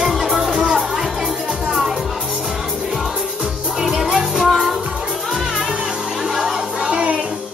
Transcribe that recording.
The first of all, right hand to the side. Okay, the next one. Okay.